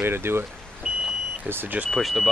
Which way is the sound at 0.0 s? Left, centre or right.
Right.